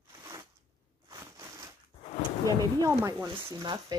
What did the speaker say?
Yeah, maybe y'all might want to see my face.